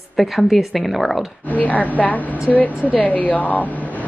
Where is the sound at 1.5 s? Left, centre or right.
Left.